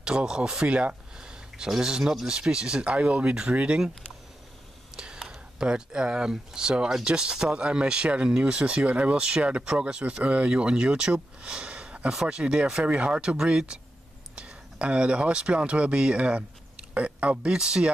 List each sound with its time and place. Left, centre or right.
0.0 s speech: centre
4.9 s whispering: centre
5.2 s speech: centre; by 17.5 s right
17.5 s speech: centre